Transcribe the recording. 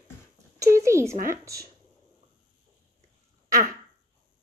Do these match? A.